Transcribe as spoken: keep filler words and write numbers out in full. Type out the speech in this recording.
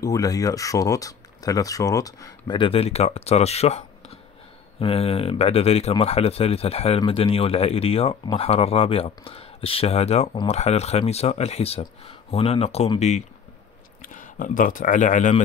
الأولى هي الشروط، ثلاث شروط، بعد ذلك الترشح، آه، بعد ذلك المرحلة الثالثة الحالة المدنية والعائلية، المرحلة الرابعة الشهادة، والمرحلة الخامسة الحساب. هنا نقوم بضغط على علامة.